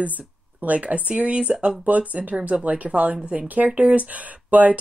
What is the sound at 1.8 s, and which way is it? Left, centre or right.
Speech, right.